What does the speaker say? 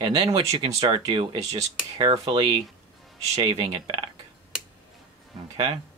And then what you can start to do is just carefully shaving it back. Okay?